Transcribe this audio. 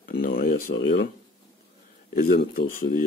النوعية صغيرة، إذن التوصيلية.